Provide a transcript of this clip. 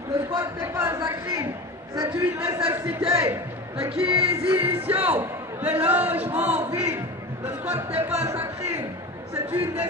Le squat n'est pas un crime, c'est une nécessité. Réquisition des logements vides. Le squat n'est pas un crime, c'est une nécessité.